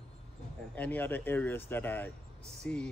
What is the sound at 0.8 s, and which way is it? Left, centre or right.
Speech, centre.